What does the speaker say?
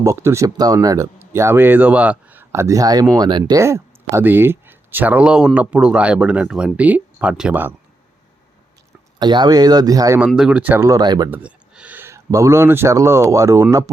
భక్తుడు చెప్తా ఉన్నాడు. 55వ అధ్యాయము అని అంటే అది చెరలో ఉన్నప్పుడు వ్రాయబడినటువంటి పాఠ్యభాగం. ఆ 55వ అధ్యాయం అంతా కూడా చెరలో రాయబడ్డది. బబులోను చెరలో వారు ఉన్నప్పుడు.